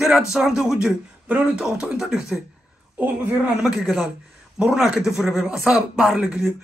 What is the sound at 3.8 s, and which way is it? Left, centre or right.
Speech, centre.